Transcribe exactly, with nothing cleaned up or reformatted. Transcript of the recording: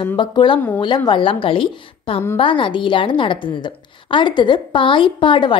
ചമ്പക്കുളം മൂലം വള്ളം കളി പമ്പാ നദിയിലാണ് നടത്തുന്നത്. അടുത്തത് പായിപ്പാട്.